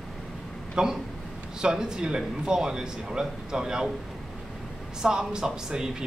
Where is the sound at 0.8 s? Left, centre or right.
Centre.